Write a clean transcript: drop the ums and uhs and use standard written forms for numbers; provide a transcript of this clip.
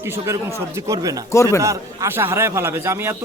কৃষক এরকম সবজি করবে না, করবে না। তার আশা হারায় ফেলাবে যে আমি এত।